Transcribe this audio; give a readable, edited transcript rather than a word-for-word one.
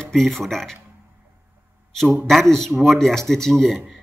Pay for that. So that is what they are stating here.